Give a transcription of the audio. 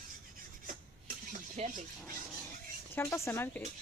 খেলতেছে না।